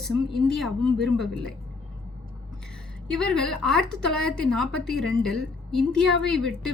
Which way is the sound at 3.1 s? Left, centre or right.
Centre.